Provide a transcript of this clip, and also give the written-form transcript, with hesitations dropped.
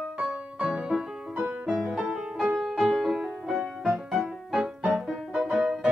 (no speech)